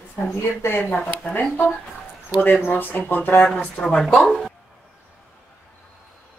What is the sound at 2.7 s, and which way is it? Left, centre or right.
Speech, left.